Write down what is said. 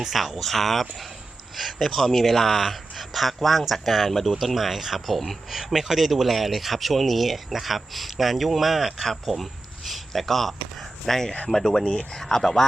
เสาร์ครับ ได้พอมีเวลาพักว่างจากงานมาดูต้นไม้ครับผมไม่ค่อยได้ดูแลเลยครับช่วงนี้นะครับ งานยุ่งมากครับผม แต่ก็ได้มาดูวันนี้เอาแบบว่า